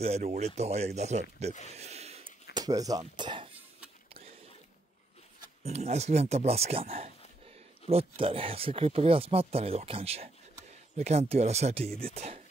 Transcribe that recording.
Det är roligt att ha egna sorter. Det är sant. Jag ska hämta blaskan. Blött där. Jag ska klippa gräsmattan idag kanske. Det kan inte göra så här tidigt.